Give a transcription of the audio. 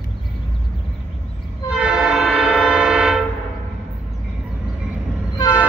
(no speech)